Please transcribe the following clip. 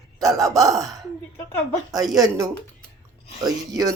Talaba. Hindi ka ba? Ayan, no. Ayan.